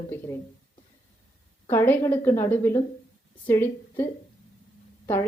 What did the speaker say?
விரும்புகிறேன். கழைகளுக்கு நடுவிலும் செழித்து.